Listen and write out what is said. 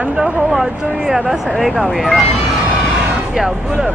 等咗好耐，終於有得食呢嚿嘢啦！由姑娘。